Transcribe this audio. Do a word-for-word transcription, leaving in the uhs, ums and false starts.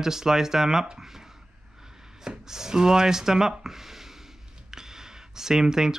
Just slice them up. Slice them up. Same thing.